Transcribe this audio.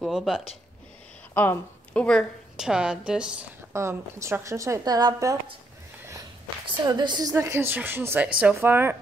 But over to this construction site that I've built. So this is the construction site so far.